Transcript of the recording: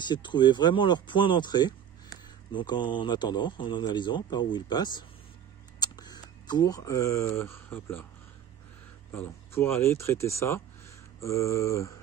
Essayer de trouver vraiment leur point d'entrée, donc en attendant, en analysant par où ils passent, pour hop là, pardon, pour aller traiter ça.